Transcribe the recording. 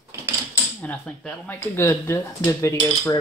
And I think that'll make a good video for